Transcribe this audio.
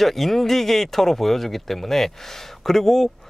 인디케이터로 보여주기 때문에. 그리고